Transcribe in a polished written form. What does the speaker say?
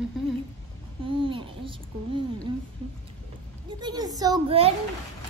It's good. You think it's so good?